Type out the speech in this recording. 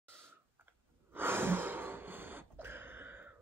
(no speech)